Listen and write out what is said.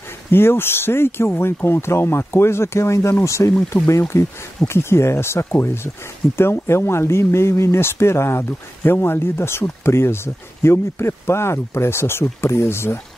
E eu sei que eu vou encontrar uma coisa que eu ainda não sei muito bem o que é essa coisa. Então é um ali meio inesperado, é um ali da surpresa. E eu me preparo para essa surpresa.